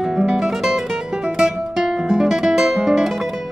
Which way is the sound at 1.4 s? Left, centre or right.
Centre.